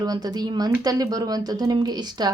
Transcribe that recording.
ಬರುವಂಥದ್ದು, ಈ ಮಂತಲ್ಲಿ ಬರುವಂಥದ್ದು ನಿಮಗೆ ಇಷ್ಟ.